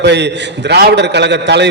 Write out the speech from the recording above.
திராவிடர் கழக தலைவர்.